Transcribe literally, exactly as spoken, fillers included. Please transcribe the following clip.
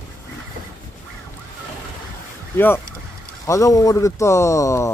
야, 다 잡아버리겠다.